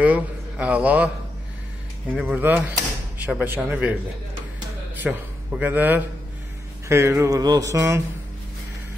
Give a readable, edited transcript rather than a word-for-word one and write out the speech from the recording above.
Əla. İndi burada şəbəkəni verdi. Vəsə, bu qədər. Xeyirli uğurlu olsun.